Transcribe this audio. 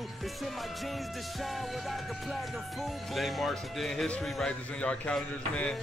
It's in my jeans to shine without the platinum food. Today marks a day in history. Write this in y'all calendars, man.